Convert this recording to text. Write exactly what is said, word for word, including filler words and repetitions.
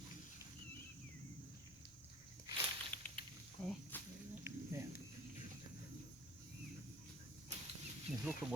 เนี่ย นี่ลูกสมุน